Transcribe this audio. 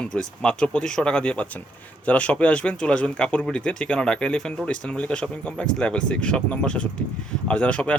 Dress মাত্র 2500 টাকা দিয়ে পাচ্ছেন। যারা শপে আসবেন, চলে আসবেন কাপড় বিডিতে। ঠিকানা Dhaka Elephant Road, Eastern Mallika shopping complex, level 6, shop number 67। আর যারা শপে